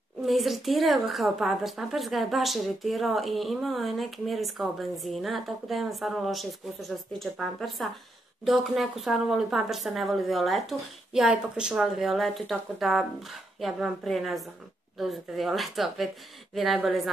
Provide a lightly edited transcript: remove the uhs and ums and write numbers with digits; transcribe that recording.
Ne izritiraju ga kao Pampers. Pampers ga je baš iritirao i imao je neki miris kao benzina, tako da imam stvarno loše iskustvo što se tiče Pampersa. Dok neko stvarno voli Pampersa, ne voli Violetu. Ja ipak više volim Violetu, tako da ja bi vam prije, ne znam, da uzmete Violetu opet, vi najbolje znate.